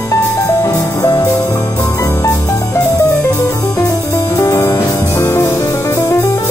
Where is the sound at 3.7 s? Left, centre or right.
Left.